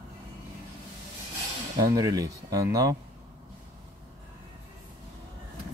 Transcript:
And release. And now.